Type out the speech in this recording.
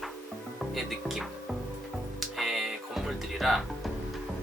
느낌의 건물들이라.